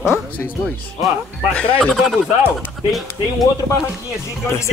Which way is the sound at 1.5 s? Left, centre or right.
Centre.